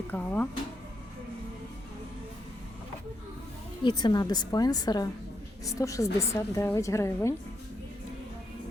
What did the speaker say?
Цікава. І ціна диспенсера 169 гривень.